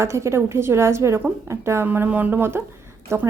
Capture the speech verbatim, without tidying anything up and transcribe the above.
থেকে এটা উঠে চলে আসবে এরকম একটা মানে মন্ড মতো, তখন।